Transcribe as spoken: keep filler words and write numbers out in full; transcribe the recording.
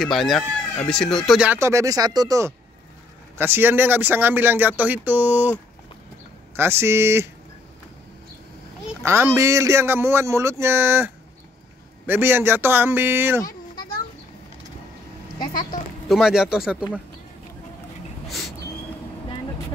Banyak. Habisin dulu. Tuh jatuh baby satu tuh. Kasihan dia nggak bisa ngambil yang jatuh itu. Kasih. Ambil, dia nggak muat mulutnya. Baby yang jatuh ambil. Minta dong. Udah satu. Tuh mah jatuh satu mah.